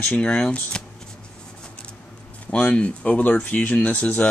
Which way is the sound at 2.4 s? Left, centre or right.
Left.